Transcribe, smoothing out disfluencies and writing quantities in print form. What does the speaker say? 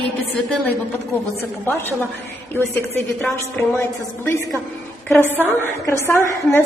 Її підсвітила і випадково це побачила. І ось як цей вітраж сприймається зблизька. Краса, краса не.